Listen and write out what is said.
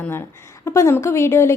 അപ്പോൾ നമുക്ക് വീഡിയോയിലേക്ക്.